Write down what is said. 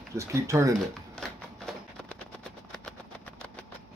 Just keep turning it.